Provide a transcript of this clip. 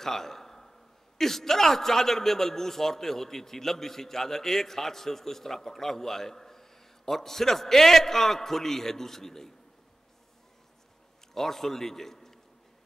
है। इस तरह चादर में मलबूस औरतें होती थी, लंबी सी चादर, एक हाथ से उसको इस तरह पकड़ा हुआ है और सिर्फ एक आंख खुली है, दूसरी नहीं। और सुन लीजिए।